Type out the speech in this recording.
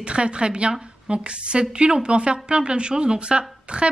Très très bien. Donc cette huile, on peut en faire plein plein de choses. Donc ça, très